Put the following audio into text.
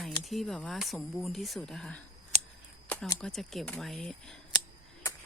ไหนที่แบบว่าสมบูรณ์ที่สุดอะค่ะ เราก็จะเก็บไว้